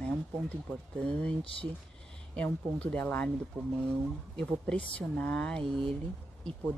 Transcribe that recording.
É um ponto importante, é um ponto de alarme do pulmão. Eu vou pressionar ele e poder.